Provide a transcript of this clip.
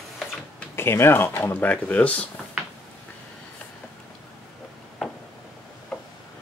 Came out on the back of this.